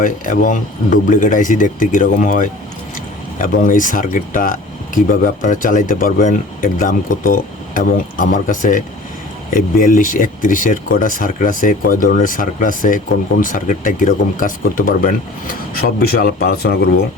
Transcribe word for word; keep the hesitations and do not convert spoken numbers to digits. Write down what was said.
এবং ডুপ্লিকেট আইসি দেখতে কীরকম হয় এবং এই সার্কিটটা কিভাবে আপনারা চালাইতে পারবেন, এর দাম কত এবং আমার কাছে এই বিয়াল্লিশ একত্রিশের কয়টা সার্কিট আছে, কয় ধরনের সার্কিট আছে, কোন কোন সার্কিটটা কীরকম কাজ করতে পারবেন, সব বিষয়ে আলাপ আলোচনা করব।